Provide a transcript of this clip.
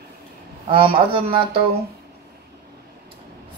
Other than that though,